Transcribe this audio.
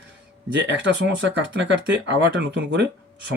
যে একটা সমস্যা কাটতে না কাটতে আবার একটা নতুন করে।